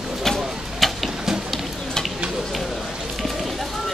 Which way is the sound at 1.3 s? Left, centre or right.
Centre.